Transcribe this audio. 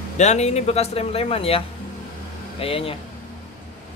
Dan ini bekas lem-leman ya kayaknya.